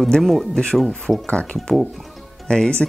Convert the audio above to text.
Deixa eu focar aqui um pouco. É esse.